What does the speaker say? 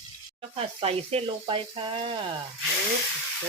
แล้วค่ะใส่เส้นลงไปค่ะ